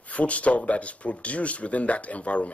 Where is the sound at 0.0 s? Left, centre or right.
Left.